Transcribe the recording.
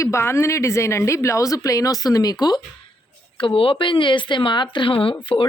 Bandhani design అండి. Blouse plain వస్తుంది మీకు. ఇక ఓపెన్ చేస్తే మాత్రం ఫోల్డ్.